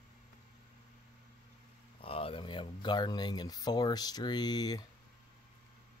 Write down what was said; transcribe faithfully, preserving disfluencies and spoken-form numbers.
Uh, then we have gardening and forestry.